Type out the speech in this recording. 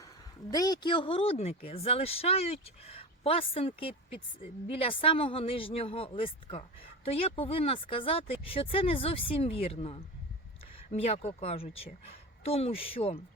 Деякі огородники залишають пасинки біля самого нижнього листка. То я повинна сказати, що це не зовсім вірно, м'яко кажучи, тому що